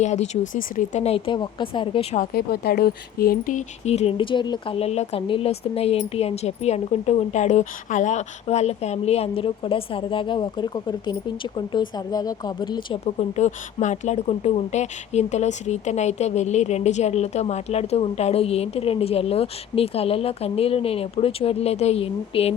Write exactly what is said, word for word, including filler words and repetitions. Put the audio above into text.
అది చూసి శ్రీతన్ అయితే ఒక్కసారిగా షాక్ అయిపోతాడు. ఏంటి ఈ రెండు జోడులు కళ్ళల్లో కన్నీళ్ళు వస్తున్నాయి ఏంటి అని చెప్పి అనుకుంటూ ఉంటాడు. అలా వాళ్ళ ఫ్యామిలీ అందరూ కూడా సరదాగా ఒకరికొకరు తినిపించుకుంటూ సరదాగా కబుర్లు చెప్పుకుంటూ మాట్లాడుకుంటూ ఉంటే ఇంతలో శ్రీతన్ అయితే వెళ్ళి రెండు జడలతో మాట్లాడుతూ ఉంటాడు. ఏంటి రెండు జడలు, నీ కళ్ళల్లో కన్నీళ్ళు నేను ఎప్పుడూ చూడలేదే, ఏంటి?